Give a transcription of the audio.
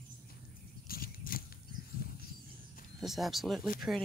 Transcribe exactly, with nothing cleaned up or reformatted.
It's absolutely pretty.